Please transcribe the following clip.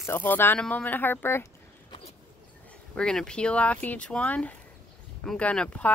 So hold on a moment, Harper. We're gonna peel off each one. I'm gonna